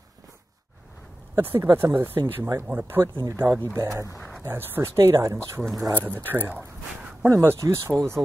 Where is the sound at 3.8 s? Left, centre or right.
Right.